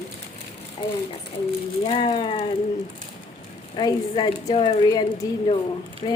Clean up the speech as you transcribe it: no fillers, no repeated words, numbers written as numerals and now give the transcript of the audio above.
Ayan, guys. Ayan. Riza Joy Riandino.